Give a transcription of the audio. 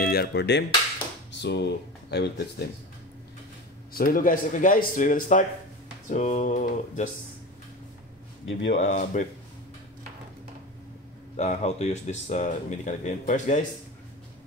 Familiar for them. So I will teach them. So hello guys, okay guys, we will start. So just give you a brief how to use this medical equipment. First guys,